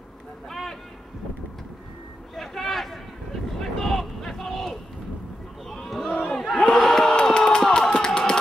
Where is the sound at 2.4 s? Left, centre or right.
Centre.